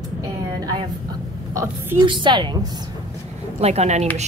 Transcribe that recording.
And I have a few settings, like on any machine.